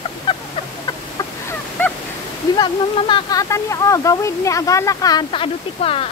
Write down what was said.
Di ba, agmamamaka atan niya, oh, gawid ni agalakan, ta adu ti kua.